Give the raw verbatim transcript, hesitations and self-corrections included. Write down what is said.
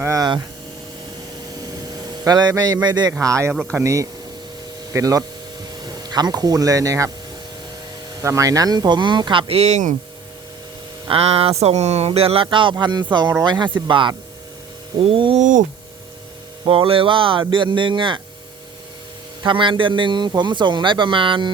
อ่า ก็เลยไม่ไม่ได้ขายครับรถคันนี้ เป็นรถ ค้ำคูณเลยนะครับ สมัยนั้นผมขับเอง อ่าส่งเดือนละ เก้าพันสองร้อยห้าสิบ บาท อู้ บอกเลยว่าเดือนหนึ่งอะ ทำงานเดือนหนึ่งผมส่งได้ประมาณ